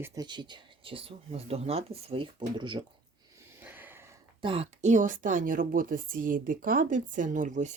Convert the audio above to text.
Вистачить часу наздогнати своїх подружок. Так, і остання робота з цієї декади — це 08.